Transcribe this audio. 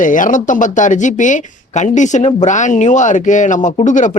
256 GB condition brand நியூவாக இருக்குது. நம்ம கொடுக்குற.